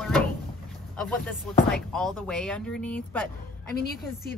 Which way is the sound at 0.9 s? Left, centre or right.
Centre.